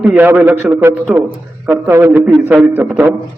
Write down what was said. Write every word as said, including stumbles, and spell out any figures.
యాభై లక్షల ఖర్చుతో కడతామని చెప్పి ఈసారి చెప్తాం.